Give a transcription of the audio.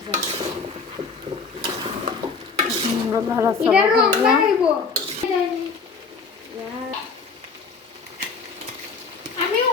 আমরা লাড়াচাড়া এটা রং করবো। বানাইবো। আমি।